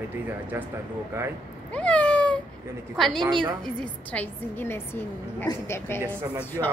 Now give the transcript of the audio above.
Just a Luo guy. Hiyo ni kitu ya Kwa nini kwanza. Hizi stripes zingine si ati the best? Sasa unajua.